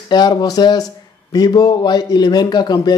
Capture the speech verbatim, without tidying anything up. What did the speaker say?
Air versus Vivo Y eleven का compare.